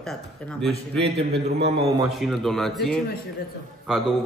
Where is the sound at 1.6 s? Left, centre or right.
Right.